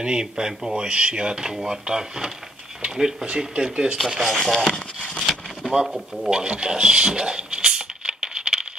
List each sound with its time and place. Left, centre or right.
0.0 s speech: centre
3.3 s speech: right
4.2 s speech: centre
4.6 s speech: centre
5.3 s a sound: centre
5.9 s speech: centre
6.3 s a sound: right